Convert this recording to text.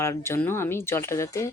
জন্য আমি জলটা যাতে।